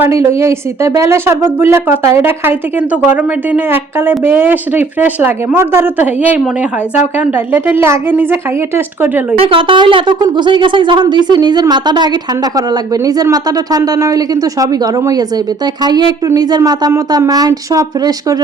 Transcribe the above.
পানি লইয়া আইছি। তাই বেলে শরবত বললে কথা, এটা খাইতে কিন্তু গরমের দিনে এককালে বেশ রিফ্রেশ লাগে। মোর দ্বারা তো এই মনে হয়। যাও কেমন ডাইলে টাইলে আগে নিজে খাইয়ে টেস্ট করে লই। তাই কথা হইলে এতক্ষণ গুছাই গেছাই যখন দিছি, নিজের মাথাটা আগে ঠান্ডা করা লাগবে। নিজের মাথাটা ঠান্ডা না হইলে কিন্তু সবই গরম হইয়া যাইবে। তাই খাইয়ে একটু নিজের মাথা মোতা মাইন্ড সব ফ্রেশ করে।